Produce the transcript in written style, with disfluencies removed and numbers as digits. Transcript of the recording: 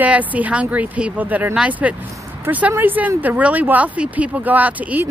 I see hungry people that are nice, but for some reason, the really wealthy people go out to eat.